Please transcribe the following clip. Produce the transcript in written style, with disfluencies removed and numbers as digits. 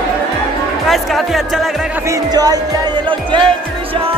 Guys काफी अच्छा लग रहा है, काफी इंजॉय किया ये लोग। जय श्री श्याम।